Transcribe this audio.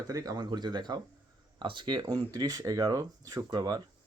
তারিখ আমার ঘড়িতে দেখাও। আজকে 29/11 শুক্রবার।